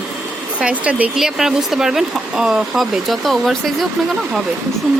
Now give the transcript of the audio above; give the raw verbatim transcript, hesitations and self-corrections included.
সাইজটা দেখলে আপনারা বুঝতে পারবেন, হবে, যত ওভার সাইজে হোক না কেন হবে। খুব সুন্দর।